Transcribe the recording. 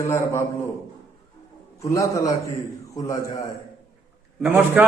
জেলার বাবলো, খোলা তালা কি খোলা যায়? নমস্কার।